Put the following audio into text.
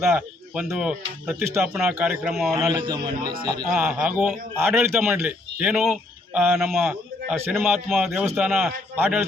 ಒಂದು ಪ್ರತಿಷ್ಠಾಪನಾ ಕಾರ್ಯಕ್ರಮವನ್ನು ಹಾಗೂ ಆಡಳಿತ ಮಂಡಳಿ ಏನು ನಮ್ಮ ಶನಿಮಹಾತ್ಮ ದೇವಸ್ಥಾನ ಆಡಳಿತ.